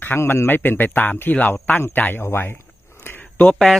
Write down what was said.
ครั้งมันไม่เป็นไปตามที่เราตั้งใจเอาไว้ ตัวแปร